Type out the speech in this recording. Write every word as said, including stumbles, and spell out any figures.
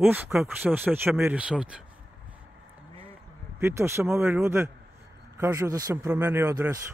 Uf, kako se osjeća miris ovde. Pitao sam ove ljude, kažu da sam promenio adresu.